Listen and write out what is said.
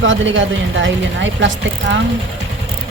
Napakadelikado niyan dahil yan ay plastic ang